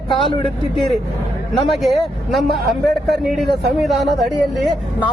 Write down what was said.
ಕಾಲು ಇಡುತ್ತಿದ್ದೀರಿ. ನಮಗೆ ನಮ್ಮ ಅಂಬೇಡ್ಕರ್ ನೀಡಿದ ಸಂವಿಧಾನದ ಅಡಿಯಲ್ಲಿ ನಾವು.